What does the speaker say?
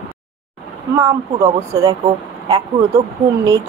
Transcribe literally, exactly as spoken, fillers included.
মামপুর অবস্থা দেখো, এখনও তো ঘুম নেই।